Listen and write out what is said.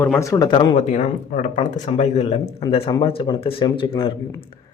ஒரு மனுஷனோட திறமை பார்த்தீங்கன்னா அவனோட பணத்தை சம்பாதிக்கிறது இல்லை, அந்த சம்பாதிச்ச பணத்தை சேமிச்சு வைக்கிறதா இருக்குது.